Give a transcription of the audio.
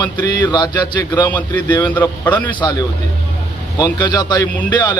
राज्याचे गृहमंत्री देवेंद्र फडणवीस आले होते, पंकजाताई मुंडे आल्या.